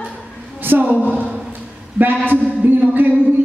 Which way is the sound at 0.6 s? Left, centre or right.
Right.